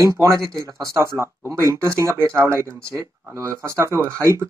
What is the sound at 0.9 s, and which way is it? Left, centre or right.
Speech, right.